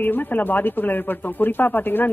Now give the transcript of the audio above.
சில பாதிப்புகளை ஏற்படுத்தும். குறிப்பா பாத்தீங்கன்னா